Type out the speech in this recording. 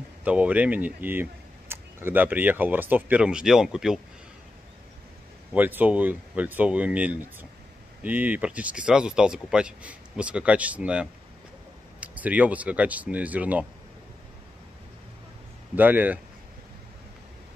Того времени. И когда приехал в Ростов, первым же делом купил вальцовую мельницу. И практически сразу стал закупать высококачественное сырье, высококачественное зерно. Далее.